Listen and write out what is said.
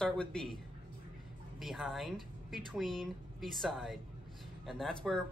Start with B. Behind, between, beside. And that's where